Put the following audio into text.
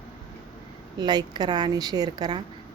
Like करा आणि share करा.